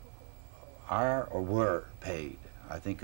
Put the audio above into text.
Are or were paid. I think.